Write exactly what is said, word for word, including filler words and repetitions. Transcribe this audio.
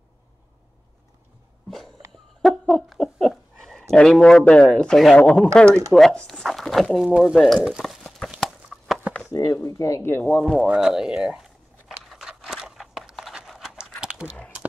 Any more bears? I got one more request. Any more bears? See if we can't get one more out of here.